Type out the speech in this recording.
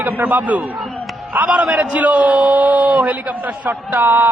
Helicopter Bablu আবারও মেরেছিল helicopter শটটা।